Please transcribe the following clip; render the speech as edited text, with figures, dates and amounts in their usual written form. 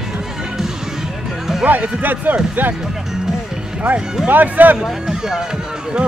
Right, it's a dead serve, exactly. All right, 5-7.